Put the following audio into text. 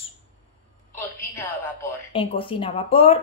Cocina a vapor. En cocina a vapor.